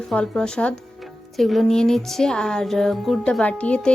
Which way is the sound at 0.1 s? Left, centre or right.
Centre.